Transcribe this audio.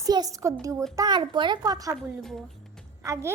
শেষ করে দিব, তারপরে কথা বলবো। আগে।